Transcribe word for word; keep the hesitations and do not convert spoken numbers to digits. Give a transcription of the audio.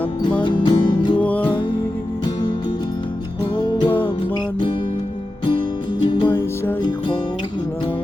มันไว้ เพราะว่ามัน ไม่ใช่ของเรา